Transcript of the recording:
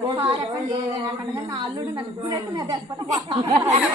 Car ఎక్కడ ఏదైనా ఎక్కడ నా అల్లుడు నన్ను బుల్లెట్ మీద వేసుకుంటే.